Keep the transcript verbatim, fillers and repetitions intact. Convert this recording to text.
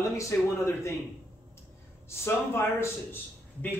Let me say one other thing. Some viruses,